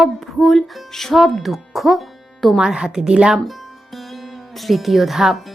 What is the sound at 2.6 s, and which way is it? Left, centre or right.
Speech, right.